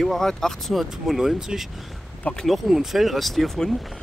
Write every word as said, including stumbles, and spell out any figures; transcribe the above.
Hat achtzehnhundertfünfundneunzig ein paar Knochen und Fellreste gefunden.